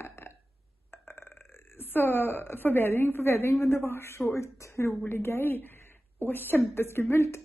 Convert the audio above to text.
Så forbedring, forbedring, men det var så utrolig gøy. Og kjempeskummelt.